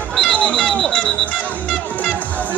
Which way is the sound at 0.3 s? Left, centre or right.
Left.